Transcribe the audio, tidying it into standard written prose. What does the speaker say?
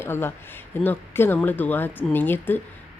അല്ലാ എന്നൊക്കെ നമ്മൾ ദുആ നിയ്യത്ത്.